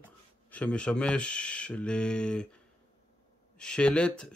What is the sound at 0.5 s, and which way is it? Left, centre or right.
Speech, centre.